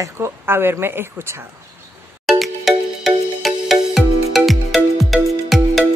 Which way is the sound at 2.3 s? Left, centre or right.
Centre.